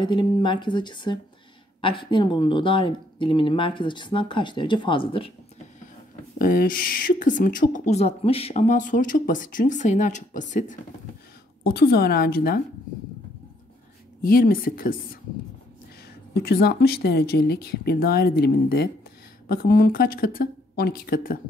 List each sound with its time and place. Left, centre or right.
0.0 s speech: centre
6.3 s a woman's voice: left
14.2 s a woman's voice: left
16.3 s a woman's voice: left